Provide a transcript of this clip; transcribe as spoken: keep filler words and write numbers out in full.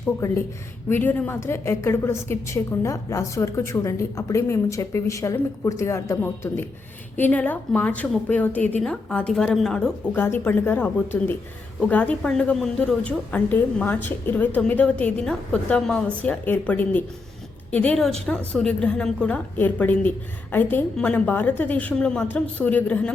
పోకండి. వీడియోని మాత్రం ఎక్కడ కూడా స్కిప్ చేయకుండా లాస్ట్ వరకు చూడండి. అప్పుడే మేము చెప్పే విషయాలు మీకు పూర్తిగా అర్థమవుతుంది. ఈ నెల మార్చి ముప్పైవ తేదీన ఆదివారం నాడు ఉగాది పండుగ రాబోతుంది. ఉగాది పండుగ ముందు రోజు అంటే మార్చి ఇరవై తొమ్మిదవ తేదీన కొత్త అమావాస్య ఏర్పడింది. ఇదే రోజున సూర్యగ్రహణం కూడా ఏర్పడింది. అయితే మన భారతదేశంలో మాత్రం సూర్యగ్రహణం.